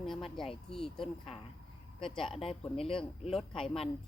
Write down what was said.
เนื้อมัดใหญ่ที่ต้นขา ก็จะได้ผลในเรื่องลดไขมัน